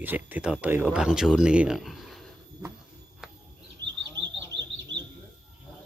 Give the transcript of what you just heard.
Isik ditoto Bang Joni.